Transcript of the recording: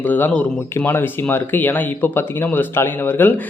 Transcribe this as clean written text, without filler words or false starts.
என்பதுதான் ஒரு முக்கியமான விஷயமா இருக்குது. ஏன்னா இப்போ பார்த்தீங்கன்னா முதல் ஸ்டாலின் அவர்கள்